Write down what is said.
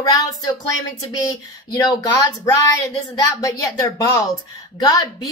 Around still claiming to be, you know, God's bride and this and that, but yet they're bald. God.